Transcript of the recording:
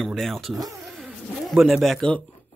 Down to button that back up.